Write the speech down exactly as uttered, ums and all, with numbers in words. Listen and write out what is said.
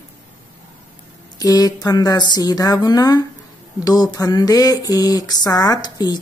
एक फंदा सीधा बुना, दो फंदे एक साथ पीछे।